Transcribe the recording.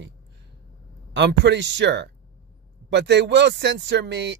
I'm pretty sure. But they will censor me.